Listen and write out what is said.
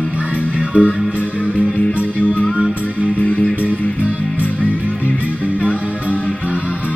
Like you want to.